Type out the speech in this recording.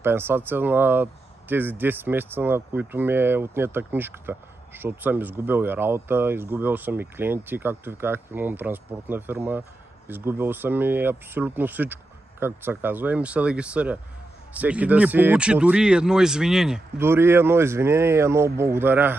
Компенсация на тези 10 месеца, на които ми е отнета книжката. Защото съм изгубил и работа, изгубил съм и клиенти, както ви казах, имам транспортна фирма, изгубил съм и абсолютно всичко, както се казва, и мисля да ги съдя. Всеки да не получи дори едно извинение. Дори едно извинение и едно благодаря.